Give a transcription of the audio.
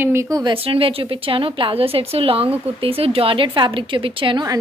నేను మీకు western wear చూపించాను, palazzo sets, long kurtis, georgette fabric చూపించాను. అండ్.